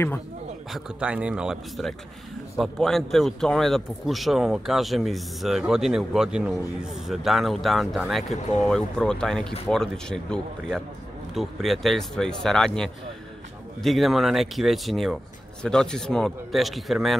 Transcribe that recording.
Ima? Ako tajne ima, lepo ste rekli. Pa poenta je u tome da pokušavamo, kažem, iz godine u godinu, iz dana u dan, da nekako upravo taj neki porodični duh, duh prijateljstva i saradnje dignemo na neki veći nivo. Svedoci smo teških vremena.